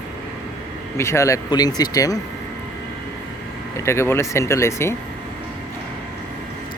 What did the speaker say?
বিশাল এক cooling system, এটাকে বলে সেন্ট্রাল এসি।